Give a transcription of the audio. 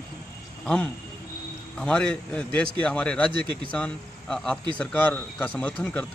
हम हमारे देश के, हमारे राज्य के किसान आपकी सरकार का समर्थन करते।